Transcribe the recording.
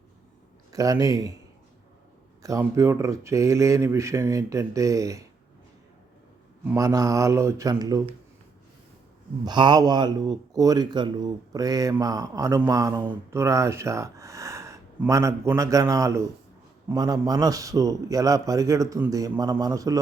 కానీ కంప్యూటర్ చేయలేని విషయం ఏంటంటే మన ఆలోచనలు, భావాలు, కోరికలు, ప్రేమ, అనుమానం, దురాశ, మన గుణగణాలు, మన మనస్సు ఎలా పరిగెడుతుంది, మన మనసులో.